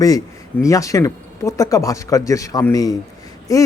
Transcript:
নিয়ে আসেন পতাকা ভাস্কর্যের সামনে। এই।